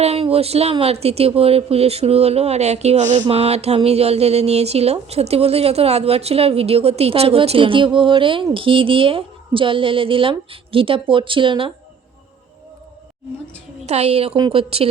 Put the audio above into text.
আমি বসলাম আর তৃতীয় প্রহরের পুজো শুরু হলো। আর একইভাবে মা ঠাম্মি জল ঢেলে নিয়েছিল। সত্যি বলতে যত রাত বাড়ছিল আর ভিডিও করতে ইচ্ছা করছিল না। তৃতীয় প্রহরে ঘি দিয়ে জল ঢেলে দিলাম, ঘিটা পড়ছিল না তাই এরকম করছিল।